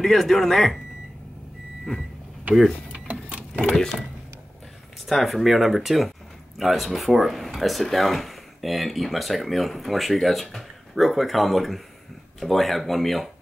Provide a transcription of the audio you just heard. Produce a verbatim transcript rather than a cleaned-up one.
What are you guys doing in there? Hmm. Weird. Anyways, it's time for meal number two. All right, so before I sit down and eat my second meal, I wanna show you guys real quick how I'm looking. I've only had one meal.